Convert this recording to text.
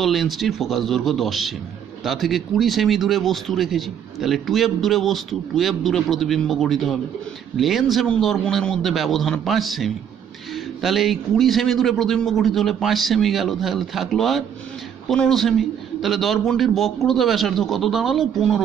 লেন্সটির focus দৈর্ঘ্য 10 semi, তা থেকে 20 সেমি দূরে বস্তু রেখেছি, তাহলে 2F দূরে বস্তু, 2F দূরে প্রতিবিম্ব গঠিত হবে। লেন্স এবং দর্পণের মধ্যে ব্যবধান 5 সেমি, তাহলে এই 20 সেমি দূরে প্রতিবিম্ব গঠিত হলে 5 সেমি গেল, তাহলে থাকলো আর 15 সেমি। তাহলে দর্পণটির বক্রতা ব্যাসার্ধ কত দাঁড়ালো? 15।